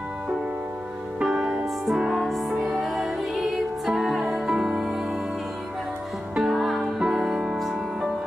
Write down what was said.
Als das geliebte Leben, damit du.